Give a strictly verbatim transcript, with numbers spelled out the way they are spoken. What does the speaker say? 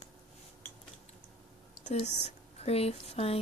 This gray fine.